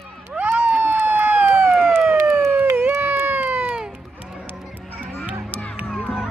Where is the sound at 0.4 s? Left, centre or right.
Right.